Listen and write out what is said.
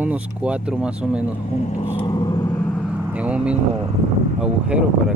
Unos 4 más o menos juntos en un mismo agujero para